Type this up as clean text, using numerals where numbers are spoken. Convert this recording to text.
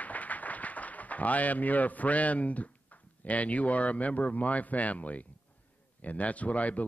I am your friend, and you are a member of my family, and that's what I believe.